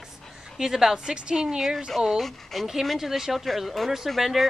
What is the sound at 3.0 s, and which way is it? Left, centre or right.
Speech, centre.